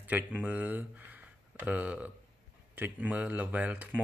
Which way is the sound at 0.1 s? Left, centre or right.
Centre.